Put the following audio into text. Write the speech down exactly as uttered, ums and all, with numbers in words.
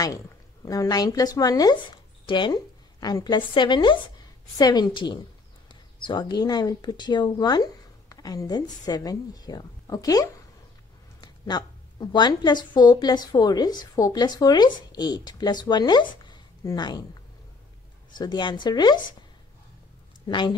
Now nine plus one is ten and plus seven is seventeen. So again I will put here one and then seven here. Okay. Now one plus four plus four is four plus four is eight plus one is nine. So the answer is nine.